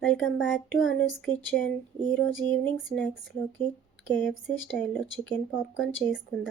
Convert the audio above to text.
Welcome back to Anu's kitchen. ఈరోజు evening స్నాక్స్లోకి KFC స్టైల్లో chicken popcorn చేసుకుందాం.